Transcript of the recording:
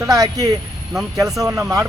ಹಾಕಿ ನಮ್ಮ ಕೆಲಸವನ್ನು.